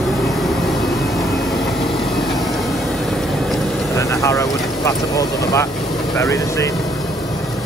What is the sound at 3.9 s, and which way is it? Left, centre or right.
Speech, centre.